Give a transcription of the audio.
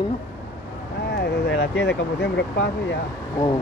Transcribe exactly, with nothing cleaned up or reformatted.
Ah, eso de la tienda, como siempre paso ya. Oh.